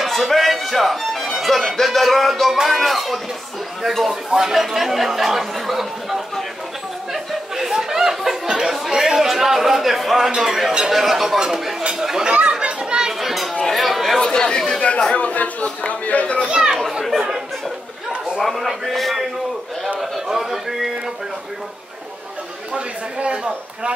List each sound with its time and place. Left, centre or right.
0.0 s music: centre
1.3 s speech: centre
7.1 s chatter: centre
10.9 s speech: centre
12.3 s speech: right
12.5 s children playing: centre
13.2 s children playing: centre
13.7 s speech: centre
14.3 s speech: centre
15.1 s a man's voice: left
16.4 s speech: right
18.4 s speech: centre
20.0 s a sound: centre
22.8 s speech: right